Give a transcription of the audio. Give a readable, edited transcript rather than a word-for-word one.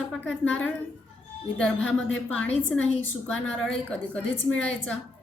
स्वयंपाकात नारळ. विदर्भामध्ये पाणीच नाही, सुका नारळही कधी कधीच मिळायचा.